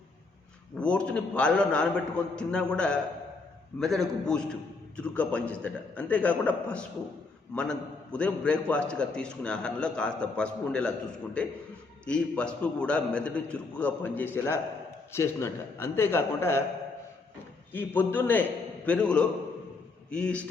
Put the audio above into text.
ఓట్స్ని పాలలో నానబెట్టుకొని తిన్నా కూడా మెదడుకు బూస్ట్, చురుగ్గా పనిచేస్తాడ. అంతేకాకుండా పసుపు, మనం ఉదయం బ్రేక్ఫాస్ట్గా తీసుకునే ఆహారంలో కాస్త పసుపు ఉండేలా చూసుకుంటే ఈ పసుపు కూడా మెదడు చురుకుగా పనిచేసేలా చేస్తుందట. అంతేకాకుండా ఈ పొద్దున్నే పెరుగులో ఈ